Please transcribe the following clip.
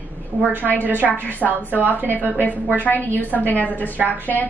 We're trying to distract ourselves. So often if we're trying to use something as a distraction,